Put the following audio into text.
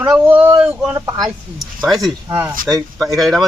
আমরা ওই ওখানে পাইছি। পাইছিস? হ্যাঁ। তাই এই গাড়িটা আমার।